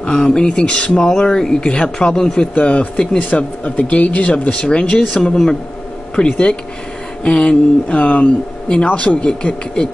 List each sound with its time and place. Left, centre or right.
0.0 s speech: left
2.5 s speech: left; by 5.4 s centre
6.2 s speech: left